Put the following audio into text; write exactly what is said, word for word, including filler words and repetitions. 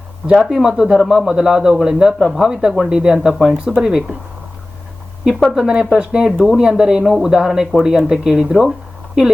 ಜಾತಿ ಮತ್ತು ಧರ್ಮ ಮೊದಲಾದವುಗಳಿಂದ ಪ್ರಭಾವಿತಗೊಂಡಿದೆ ಅಂತ ಪಾಯಿಂಟ್ಸ್ ಬರಿಬೇಕು. ಇಪ್ಪತ್ತೊಂದನೇ ಪ್ರಶ್ನೆ, ಡೂನ್ ಎಂದರೇನು? ಉದಾಹರಣೆ ಕೊಡಿ ಅಂತ ಕೇಳಿದ್ರು. ಇಲ್ಲಿ.